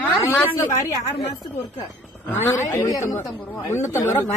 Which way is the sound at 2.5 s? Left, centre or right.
Left.